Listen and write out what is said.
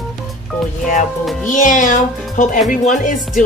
Oh yeah, booyah. Hope everyone is doing.